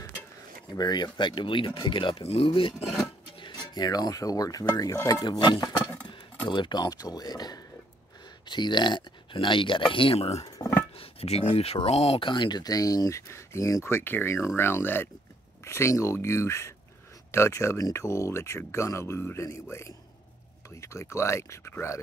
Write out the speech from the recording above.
Very effectively to pick it up and move it. And it also works very effectively to lift off the lid. See that? So now you got a hammer that you can use for all kinds of things, and you can quit carrying around that single-use Dutch oven tool that you're gonna lose anyway. Please click like, subscribe.